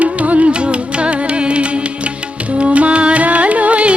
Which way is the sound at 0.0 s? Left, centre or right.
Right.